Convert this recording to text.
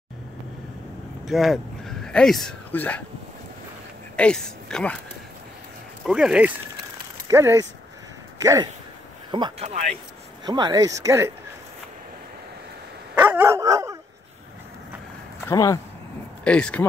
Go ahead. Ace, who's that? Ace, come on. Go get it, Ace. Get it, Ace. Get it. Come on. Come on, Ace. Come on, Ace. Get it. Come on. Ace, come on.